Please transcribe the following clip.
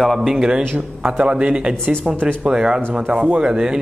Tela bem grande, a tela dele é de 6.3 polegadas, uma tela Full HD. Ele